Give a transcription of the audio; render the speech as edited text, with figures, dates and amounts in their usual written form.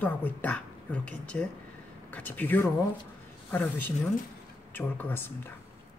하고 있다. 이렇게 이제 같이 비교로 알아두시면 좋을 것 같습니다.